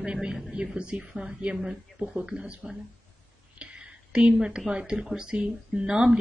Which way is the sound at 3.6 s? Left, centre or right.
Right.